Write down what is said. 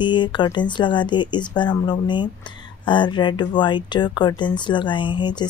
ये कर्टन्स लगा दिए। इस बार हम लोग ने red white curtains लगाए हैं।